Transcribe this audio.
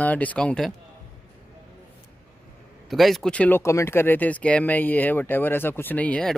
Discount है। तो guys कुछ लोग कमेंट कर रहे थे स्कैम है, ये है, व्हाटएवर, ऐसा कुछ नहीं है।